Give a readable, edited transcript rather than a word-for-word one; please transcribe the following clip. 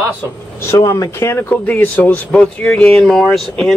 Awesome. So on mechanical diesels, both your Yanmars and